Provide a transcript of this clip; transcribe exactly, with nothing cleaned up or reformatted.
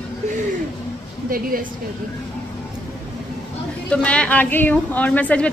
Daddy rest कर रही। तो मैं आ गई हूँ और मैं सच।